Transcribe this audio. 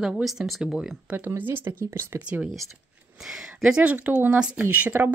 Удовольствием, с любовью. Поэтому здесь такие перспективы есть. Для тех же, кто у нас ищет работу,